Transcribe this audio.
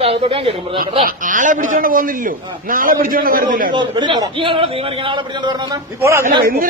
ആളെ പിടിച്ചോണ്ട് പോകുന്നില്ലല്ലോ, നാളെ പിടിച്ചോണ്ട് വരത്തില്ല. തീരുമാനിക്കണം ആളെ പിടിച്ചോണ്ട് വരണമെന്ന്. എന്തിനാ?